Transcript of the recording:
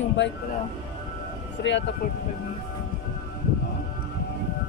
Yung bike pala. 3 ata 45 minutes.